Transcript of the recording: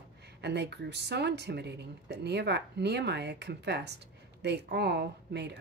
And they grew so intimidating that Nehemiah confessed they all made